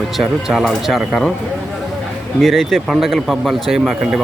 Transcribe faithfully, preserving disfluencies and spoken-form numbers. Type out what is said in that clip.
వచ్చారు. చాలా విచారకరం. మీరైతే పండగలు పబ్బాలు చేయమాకండి.